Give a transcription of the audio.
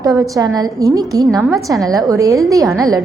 Our channel. இன்னைக்கு நம்ம சேனலில் ஒரு ஹெல்தியான லட்டு.